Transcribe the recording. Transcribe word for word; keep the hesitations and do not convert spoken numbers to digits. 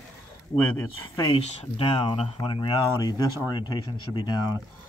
with its face down, when in reality this orientation should be down.